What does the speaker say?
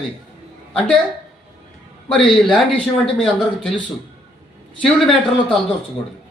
అంటే మరి land issue అంటే మీ అందరికీ తెలుసు, సివిల్ మ్యాటర్లో తలదూర్చకూడదు.